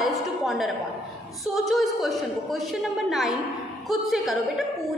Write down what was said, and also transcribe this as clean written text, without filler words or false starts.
To ponder upon. सोचो इस question को, क्वेश्चन नंबर 9 खुद से करो बेटा, पूरी।